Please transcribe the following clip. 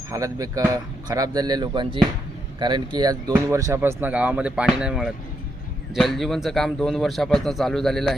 हालत खराब झाली आहे लोकांची, कारण की आज 2 वर्षापासून गावामध्ये पाणी नाही मिळत. जलजीवनचं काम 2 वर्षापासून चालू झालेलं आहे.